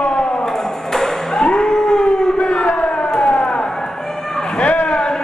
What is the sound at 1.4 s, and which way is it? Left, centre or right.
Howl, left.